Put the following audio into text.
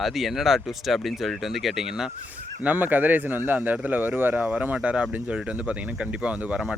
அது என்னடா ட்விஸ்ட் அப்படின்னு சொல்லிட்டு வந்து கேட்டிங்கன்னா, நம்ம கதிரேசன் வந்து அந்த இடத்துல வருவாரா வரமாட்டாரா அப்படின்னு சொல்லிட்டு வந்து பார்த்தீங்கன்னா கண்டிப்பாக வந்து வரமாட்டார்.